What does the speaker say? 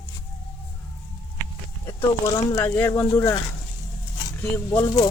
এত গরম লাগে বন্ধুরা, কি বলবো।